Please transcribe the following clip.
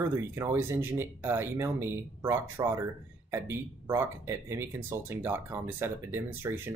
Further, you can always email me, Brock Trotter, at brock@pimiconsulting.com to set up a demonstration